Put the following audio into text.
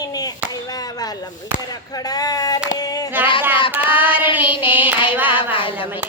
ને આવ્યા વાલમ રખડા રે. રાધા પરણીને આવ્યા વાલમ.